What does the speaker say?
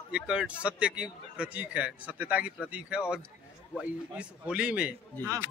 एक सत्य की प्रतीक है, सत्यता की प्रतीक है। और इस होली में।